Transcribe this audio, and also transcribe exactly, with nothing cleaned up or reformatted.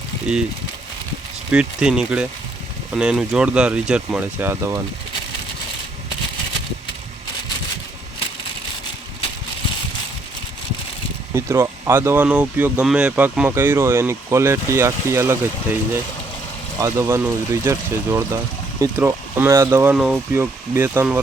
એ સ્પીડથી નીકળે અને એનું જોરદાર રિઝલ્ટ મળે છે આ દવાનું. મિત્રો, આ દવાનો ઉપયોગ ગમે એ પાકમાં કર્યો હોય એની ક્વોલિટી આખી અલગ જ થઈ જાય. આ દવાનું રિઝલ્ટ છે જોરદાર. મિત્રો, અમે આ દવાનો ઉપયોગ બે ત્રણ વર્ષ.